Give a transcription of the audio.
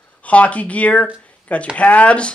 Hockey gear. Got your Habs.